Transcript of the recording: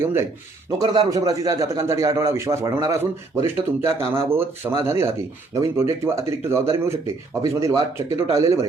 घेऊन जाईल. नोकरदार वृषभ राशीच्या जातकांसाठी हा आठवडा विश्वास वाढवणारा असून वरिष्ठ तुमच्या कामाबाबत समाधानी राहतील. नवीन प्रोजेक्ट किंवा अतिरिक्त जबाबदारी मिळू शकते. ऑफिसमधील वाद शक्यतो टाळलेले बरे.